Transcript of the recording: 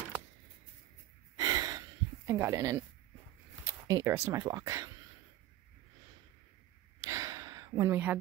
And got in and ate the rest of my flock. When we had